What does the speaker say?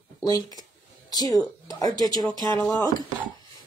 Link to our digital catalog.